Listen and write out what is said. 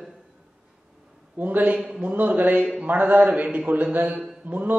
உங்களின் முன்னோர்களை மனதார வேண்டிக் கொள்ளுங்கள்.